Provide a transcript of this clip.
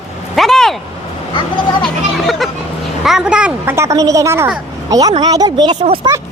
Brother! Ampunan, pagka pamimigay na ano. Ayan, mga idol, buenas ubos pa.